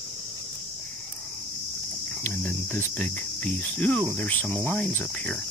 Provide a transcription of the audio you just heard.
And then this big piece. Ooh, there's some lines up here.